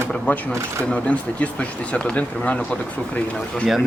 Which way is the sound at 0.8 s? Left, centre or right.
Centre.